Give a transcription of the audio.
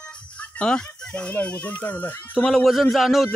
हां. चांगला आहे, वजन चांगलं आहे. तुम्हाला वजन जाणवतं.